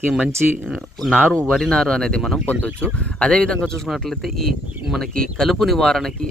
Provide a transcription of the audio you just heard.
మంచి నారు, వరి నారు అనేది మనం పొందొచ్చు. అదేవిధంగా చూసుకున్నట్లయితే ఈ మనకి కలుపు నివారణకి.